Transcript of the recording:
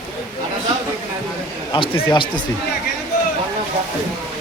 আসতেছি আসতেছি।